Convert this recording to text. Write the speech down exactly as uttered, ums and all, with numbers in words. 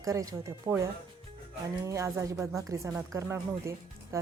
करायच्या होत्या पोळ्या आणि आज अजिबात भाकरीचा नाद करणार नव्हते.